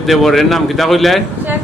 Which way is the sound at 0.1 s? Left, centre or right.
Centre.